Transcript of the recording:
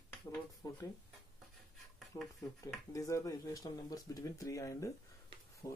Root 14, root 15. These are the irrational numbers between 3 and 4.